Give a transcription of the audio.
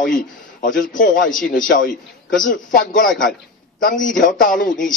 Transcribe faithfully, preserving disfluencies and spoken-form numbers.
益，哦，就是破坏性的效益。可是反过来看，当一条大路你。